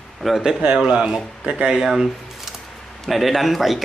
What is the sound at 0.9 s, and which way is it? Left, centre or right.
A man's voice, centre.